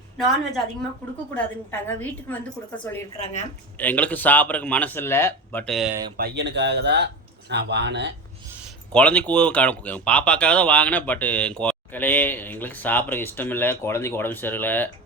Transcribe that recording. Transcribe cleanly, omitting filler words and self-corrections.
Non veg அதிகமாக கொடுக்கக்கூடாதுன்ட்டாங்க. வீட்டுக்கு வந்து கொடுக்க சொல்லியிருக்கிறாங்க. எங்களுக்கு சாப்பிட்றதுக்கு மனசு இல்லை. பட்டு என் பையனுக்காக தான் நான் வாங்கினேன். குழந்தைக்கு பாப்பாக்காக தான் வாங்கினேன். பட்டு மக்களே, எங்களுக்கு சாப்பிட்றதுக்கு இஷ்டம் இல்லை. குழந்தைக்கு உடம்பு சரியில்லை.